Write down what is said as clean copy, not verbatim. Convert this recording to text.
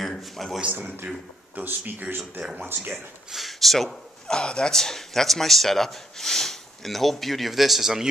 My voice coming through those speakers up there once again. So that's my setup. And the whole beauty of this is I'm